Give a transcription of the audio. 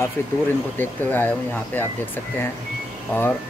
काफ़ी दूर इनको देखते हुए आया हूँ। यहाँ पे आप देख सकते हैं और।